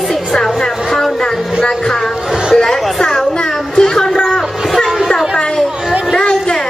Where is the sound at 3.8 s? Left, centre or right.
Centre.